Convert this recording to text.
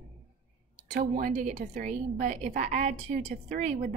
to 1 to get to 3, but if I add 2 to 3, would